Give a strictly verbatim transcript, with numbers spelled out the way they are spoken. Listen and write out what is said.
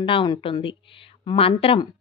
ఉంటుంది. మంత్రం.